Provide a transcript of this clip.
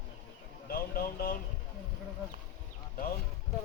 Down, down, down, down.